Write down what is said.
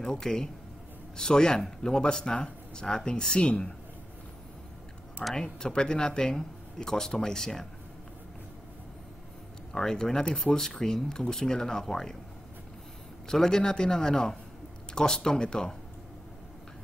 Okay. So, yan. Lumabas na sa ating scene. Alright. So, pwede natin i-customize yan. Alright. Gawin natin full screen kung gusto niyo lang ng aquarium. So, lagyan natin ng ano, custom ito.